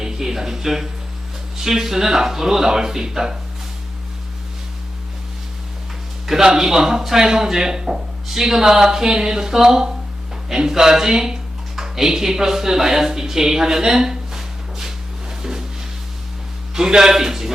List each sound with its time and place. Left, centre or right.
0.0 s speech: centre
6.2 s speech: centre
15.4 s a sound: centre
16.7 s a man's voice: centre